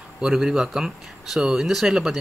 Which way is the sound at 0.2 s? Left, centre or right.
Centre.